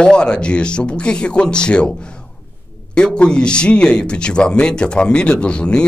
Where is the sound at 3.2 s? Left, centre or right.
Centre.